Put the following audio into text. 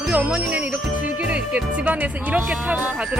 우리 어머니는 이렇게 줄기를 이렇게 집안에서 이렇게 타고 가더라고요.